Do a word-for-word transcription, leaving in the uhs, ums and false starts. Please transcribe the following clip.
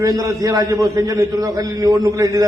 शिवेंद्रसिंह राजे भोसलेंच्या नेतृत्वाखाली निवडणूक लढली.